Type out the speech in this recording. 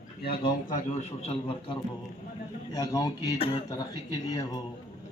या गांव का जो सोशल वर्कर हो या गांव की जो है तरक्की के लिए हो।